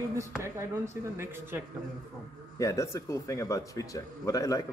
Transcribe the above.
This check, I don't see the next check coming from. Yeah, that's the cool thing about SuiteCheck. What I like